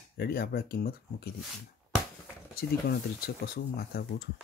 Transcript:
Ready? આપણે આ કિંમત મૂકી દીધી. સીધી ગણતરી છે, કશું માથાકૂટ.